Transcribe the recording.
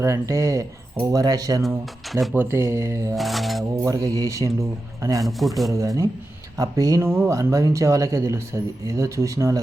అంటే over action లేకపోతే ఓవర్గా చేసిండు అని అనుకుంటారు. కానీ ఆ పెయిన్ అనుభవించే వాళ్ళకే తెలుస్తుంది, ఏదో చూసిన వాళ్ళకి.